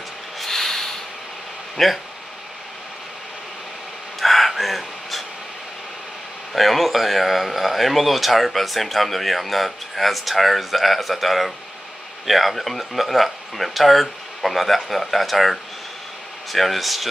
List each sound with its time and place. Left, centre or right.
0.4 s snort: centre
1.8 s speech: centre
4.2 s a sound: centre
6.5 s speech: centre